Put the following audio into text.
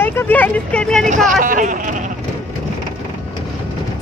Iko behind the scene ni ko asli.